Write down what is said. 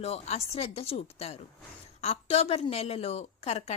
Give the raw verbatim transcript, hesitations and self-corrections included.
అశ్రద్ధ చూపుతారు. అక్టోబర్ నెలలో కర్కటక.